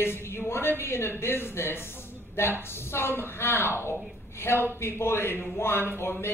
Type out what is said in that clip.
Is you want to be in a business that somehow help people in one or many.